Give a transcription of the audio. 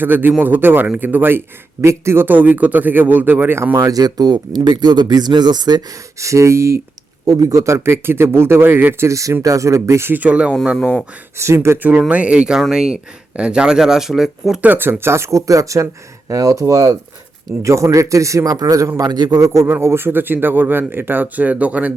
সাথে দ্বিমত হতে পারেন, কিন্তু ভাই ব্যক্তিগত অভিজ্ঞতা থেকে বলতে পারি, আমার যেহেতু ব্যক্তিগত বিজনেস আছে সেই অভিজ্ঞতার প্রেক্ষিতে বলতে পারি রেড চেরি শ্রিম্পটা আসলে বেশি চলে অন্যান্য শ্রিম্পের তুলনায়। এই কারণেই যারা যারা আসলে করতে যাচ্ছেন, চাষ করতে যাচ্ছেন, অথবা যখন red cherry shrimp আপনারা যখন বাণিজ্যিকভাবে করবেন অবশ্যই তো চিন্তা করবেন এটা হচ্ছে দোকানে।